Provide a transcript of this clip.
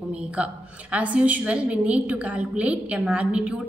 Omega. As usual, we need to calculate a magnitude.